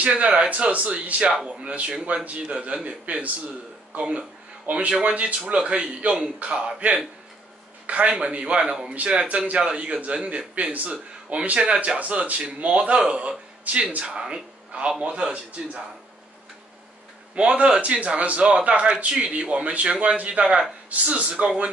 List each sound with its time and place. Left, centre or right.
0.0 s a man's voice: right
7.8 s a sound: right
8.1 s a man's voice: right
17.4 s a man's voice: right